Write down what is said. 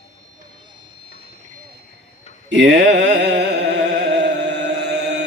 يا.